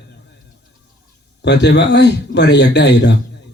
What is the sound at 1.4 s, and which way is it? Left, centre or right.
Speech, left.